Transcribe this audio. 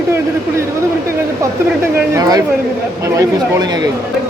കഴിഞ്ഞിട്ട് ഇപ്പോൾ 20 മിനിറ്റ് കഴിഞ്ഞ് 10 മിനിറ്റും കഴിഞ്ഞ് വരുന്നില്ല. My wife is calling again.